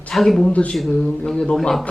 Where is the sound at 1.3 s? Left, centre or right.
Centre.